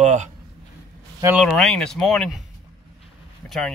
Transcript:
Had a little rain this morning. Let me turn